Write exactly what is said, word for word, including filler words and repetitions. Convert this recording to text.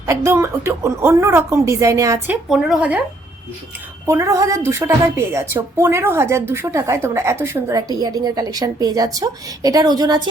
একদম একটু অন্য রকম ডিজাইনে আছে। পনেরো হাজার পনেরো হাজার দুশো টাকায় পেয়ে যাচ্ছ। পনেরো হাজার দুশো টাকায় তোমরা এত সুন্দর একটা ইয়ারিং এর কালেকশন পেয়ে যাচ্ছ। এটার ওজন আছে।